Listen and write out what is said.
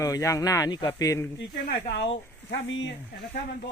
อย่างหน้านี่ก็เป็น อีกจังหน่อยก็เอาถ้ามีถ้ามันบ่